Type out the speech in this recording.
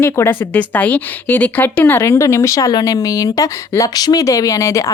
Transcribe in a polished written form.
కూడా సిద్ధిస్తాయి. ఇది కట్టిన 2 నిమిషాల్లోనే మీ ఇంట లక్ష్మీదేవి అనేది.